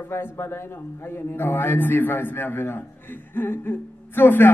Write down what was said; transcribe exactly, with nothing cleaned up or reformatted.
Voice bother, you know. I, you know. No, I M C voice me have, you know. Sophia.